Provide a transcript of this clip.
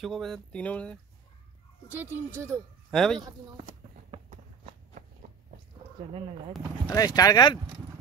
को वैसे तीनों में से जे 3 जे 2 है भाई। चले ना जाए। अरे स्टार्ट कर।